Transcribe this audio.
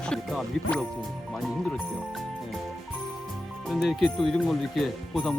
그러니까 미끄럽고 많이 힘들었죠. 예. 그런데 이렇게 또 이런 걸로 이렇게 보상.